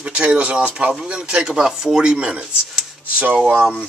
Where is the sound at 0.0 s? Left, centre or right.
Right.